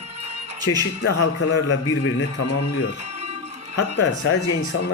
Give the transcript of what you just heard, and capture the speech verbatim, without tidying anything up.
Çeşitli halkalarla birbirini tamamlıyor. Hatta sadece insanlar